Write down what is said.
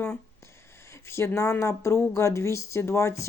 Вхідна напруга 220.